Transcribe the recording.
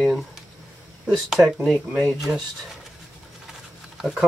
And this technique may just